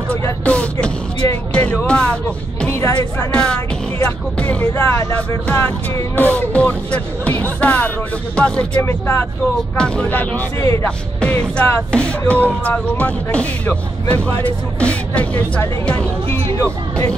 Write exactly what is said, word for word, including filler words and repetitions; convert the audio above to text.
Y al toque, bien que lo hago. Mira esa nariz, qué asco que me da. La verdad que no por ser bizarro, lo que pasa es que me está tocando la visera. Es así, lo hago más tranquilo. Me parece un freestyle que sale y aniquilo.